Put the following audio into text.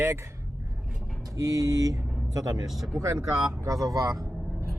I co tam jeszcze? Kuchenka gazowa.